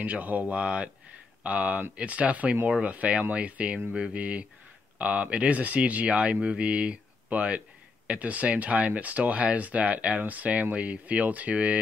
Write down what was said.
A whole lot. It's definitely more of a family themed movie. It is a CGI movie, but at the same time, it still has that Addams Family feel to it.